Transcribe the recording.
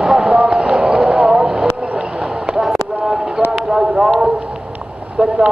Gleich raus.